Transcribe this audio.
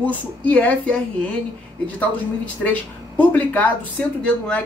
Curso IFRN, edital 2023, publicado. Senta o dedo no like.